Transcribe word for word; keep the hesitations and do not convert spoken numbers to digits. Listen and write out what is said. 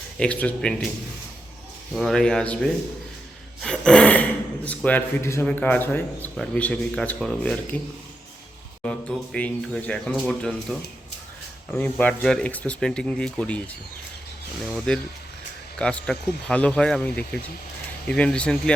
Express printing, ওনারাই আসবে। Square feet হিসাবে কাজ হয়, স্কোয়ার ফিট হিসেবেই কাজ করাবে আর কি। যত পেইন্ট হয়েছে এখনও পর্যন্ত আমি Berger express painting দিয়েই করিয়েছি। মানে ওদের কাজটা খুব ভালো হয়, আমি দেখেছি। Even recently.